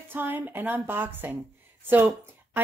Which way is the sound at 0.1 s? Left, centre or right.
Right.